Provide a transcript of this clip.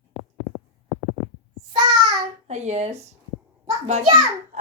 Soğan. Hayır. Patlıcan.